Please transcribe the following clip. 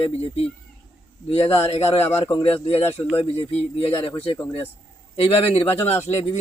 BJP, 2011-য় আবার Congress, 2016-য় BJP, 2021-এ Congress. এইভাবে নির্বাচন আসলে বিভিন্ন।